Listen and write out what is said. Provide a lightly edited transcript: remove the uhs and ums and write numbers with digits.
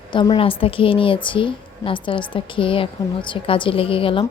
তো আমরা নাস্তা খেয়ে নিয়েছি। নাস্তা টাস্তা খেয়ে এখন হচ্ছে কাজে লেগে গেলাম।